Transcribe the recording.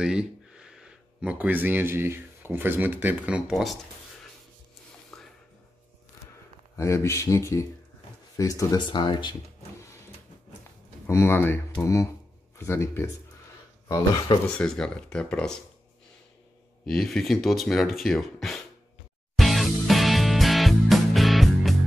Aí, uma coisinha de... Como faz muito tempo que eu não posto. Aí a bichinha que fez toda essa arte. Vamos lá, né? Vamos fazer a limpeza. Falou pra vocês, galera. Até a próxima. E fiquem todos melhor do que eu.